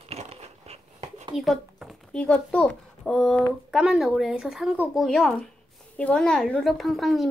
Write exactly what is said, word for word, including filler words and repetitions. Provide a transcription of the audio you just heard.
이것, 이것도 어, 까만 너구리에서 산 거고요. 이거는 루루팡팡님.